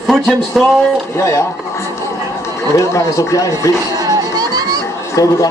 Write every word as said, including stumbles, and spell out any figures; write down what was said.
Voetje hem stal. Ja, ja. Je wil het maar eens op je eigen fiets. Koop ik.